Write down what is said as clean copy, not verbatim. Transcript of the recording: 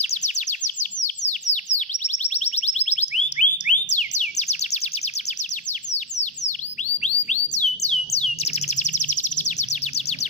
(no speech)